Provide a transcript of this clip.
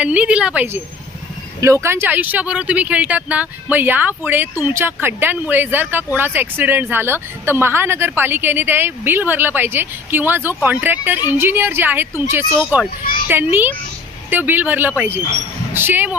त्यांनी दिला पाहिजे. लोकांच्या आयुष्याबरोबर तुम्ही खेळतात ना, मग यापुढे तुमच्या खड्ड्यांमुळे जर का कोणाचं ॲक्सिडेंट झालं तर महानगरपालिकेने ते बिल भरलं पाहिजे किंवा जो कॉन्ट्रॅक्टर, इंजिनियर जे आहेत तुमचे सो कॉल्ड, त्यांनी ते बिल भरलं पाहिजे. शेम.